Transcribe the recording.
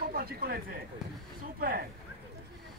Popatrzcie koledzy! Super!